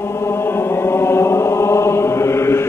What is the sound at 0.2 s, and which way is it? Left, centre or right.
Chant, left.